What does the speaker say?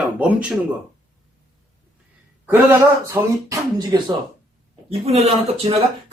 멈추는 거. 그러다가 성이 탁 움직였어. 이쁜 여자 하나 딱 지나가.